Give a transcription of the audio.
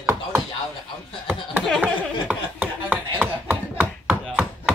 Tối nay vợ là ổng. Ông đẻo rồi. Dạ.